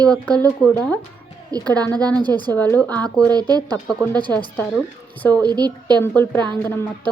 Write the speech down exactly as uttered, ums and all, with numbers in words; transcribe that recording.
ఒక్కళ్ళు కూడా ఇక్కడ అన్నదానం చేసేవాళ్ళు ఆ కూర అయితే తప్పకుండా చేస్తారు. సో ఇది టెంపుల్ ప్రాంగణం మొత్తం.